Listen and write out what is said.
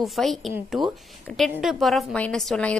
Five into 10 to power of minus 12. இது.